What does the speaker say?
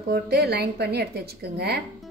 போட்டு லைன் பண்ணி எடுத்து வச்சுக்கோங்க.